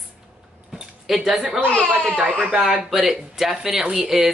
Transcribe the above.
It doesn't really look like a diaper bag, but it definitely is.